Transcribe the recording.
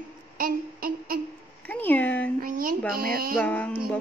N N N. Onion. Onion. Bawang.